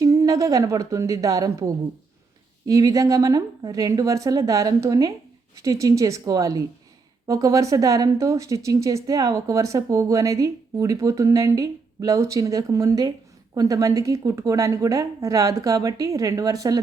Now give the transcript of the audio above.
చిన్నగా కనపడుతుంది దారం పోగు. ఈ విధంగా మనం రెండు వరుసల దారంతోనే స్టిచ్చింగ్ చేసుకోవాలి. ఒక వరుస దారంతో స్టిచ్చింగ్ చేస్తే ఆ ఒక వరుస పోగు అనేది ఊడిపోతుందండి బ్లౌజ్ చినగక ముందే. కొంతమందికి కుట్టుకోవడానికి కూడా రాదు కాబట్టి రెండు వరుసల.